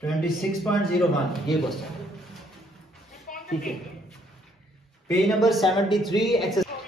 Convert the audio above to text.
26.01 ये क्वेश्चन, ठीक है। Page number 73।